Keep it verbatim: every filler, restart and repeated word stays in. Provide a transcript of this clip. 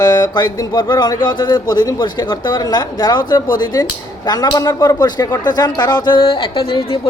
কয়েকদিন পর পর, অনেকে হচ্ছে যে প্রতিদিন পরিষ্কার করতে পারেন না। যারা হচ্ছে প্রতিদিন রান্না বান্নার পর পরিষ্কার করতে চান, তারা হচ্ছে একটা জিনিস দিয়ে।